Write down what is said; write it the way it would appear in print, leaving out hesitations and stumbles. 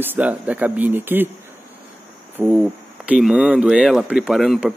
Da cabine aqui. Vou queimando ela, preparando para